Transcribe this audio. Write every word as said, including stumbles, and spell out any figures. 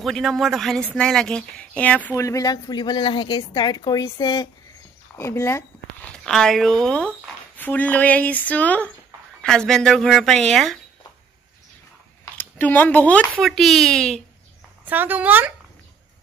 বহুত দিনৰ মূৰত অহা নিচিনাই লাগে। এয়া ফুলবিলাক ফুলিবলৈ লাহেকৈ ষ্টাৰ্ট কৰিছে এইবিলাক। আৰু ফুল লৈ আহিছোঁ হাজবেণ্ডৰ ঘৰৰ পৰা। এয়া তুমন বহুত ফূৰ্তি। চাওঁ তুমন।